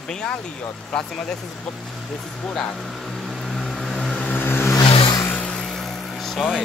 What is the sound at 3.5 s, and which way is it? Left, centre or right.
Vehicle, centre.